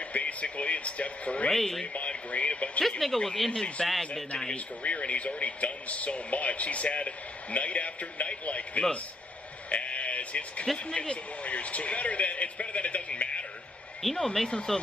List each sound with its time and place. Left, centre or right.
0.1 s speech: left
1.5 s speech: centre
2.0 s speech: left
3.3 s speech: centre
4.8 s speech: left
9.7 s sheep: left
10.9 s speech: left
14.1 s speech: centre